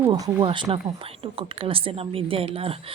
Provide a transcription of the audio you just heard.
ಹೂವು, ಅರ್ಶಿನ ಕುಂಕುಮ ಇಟ್ಟು ಕೊಟ್ಟು ಕಳಿಸ್ದೆ ನಮ್ಮ ಹಿಂದೆ ಎಲ್ಲರೂ.